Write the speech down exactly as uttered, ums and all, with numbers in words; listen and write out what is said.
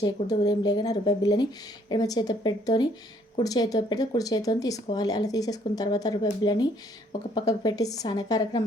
చేయకూడదు. ఉదయం లేగానే రూపాయి బిళ్ళని ఎడమ చేతితో పెట్టుకొని కుడి చేతితో పెడితే కుడి చేతితో తీసుకోవాలి. అలా తీసేసుకున్న తర్వాత రూపాయి బిళ్ళని ఒక పక్కకు పెట్టేసి స్నాన కార్యక్రమం.